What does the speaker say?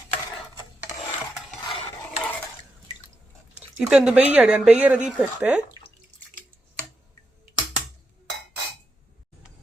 ಇತ್ತೊಂದು ಬೆಯ್ಯಡೆ, ಬೆಯ್ಯರ ದೀಪ ಇತ್ತೆ.